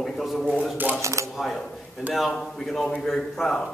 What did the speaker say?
Because the world is watching Ohio. And now we can all be very proud.